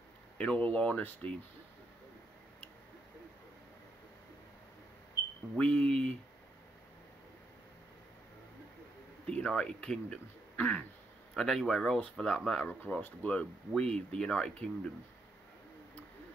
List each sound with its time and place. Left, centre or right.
0.4 s speech: centre
5.6 s speech: centre
9.2 s speech: centre
11.3 s speech: centre
12.6 s speech: left